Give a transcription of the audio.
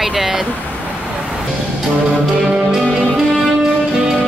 I did.